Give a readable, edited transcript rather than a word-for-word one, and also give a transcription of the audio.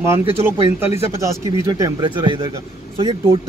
मान के चलो 45 से 50 के बीच में टेम्परेचर है इधर का। सो ये टोटल।